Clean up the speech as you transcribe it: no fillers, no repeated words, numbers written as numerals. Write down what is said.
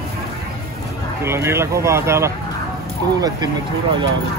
Kyllä niillä kovaa täällä tuulettimet hurajaa.